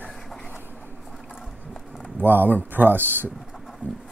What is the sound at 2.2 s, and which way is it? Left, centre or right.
Speech, right.